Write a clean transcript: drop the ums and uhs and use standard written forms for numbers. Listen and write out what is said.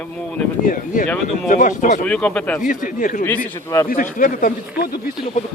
Мову не веду. Ні, Я веду мову це ваше, про свою компетенцію. 200, ні, я кажу, 204. 204 там від 100 до 200, ну, по.